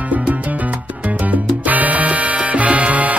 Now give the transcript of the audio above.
(no speech)